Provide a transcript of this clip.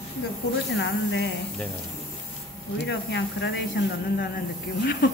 근데 고르진 않은데 네네. 오히려 그냥 그라데이션 넣는다는 느낌으로.